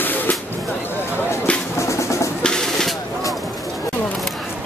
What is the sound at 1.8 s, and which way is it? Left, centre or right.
Music, left.